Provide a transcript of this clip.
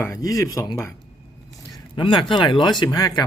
22 บาท น้ำหนักเท่าไหร่ 115 กรัม